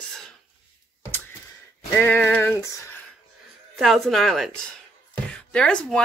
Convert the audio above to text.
And Thousand Island. There is one.